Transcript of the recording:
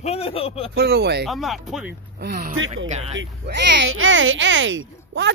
Put it away. Put it away. I'm not putting dick away. Hey, hey, hey! Watch.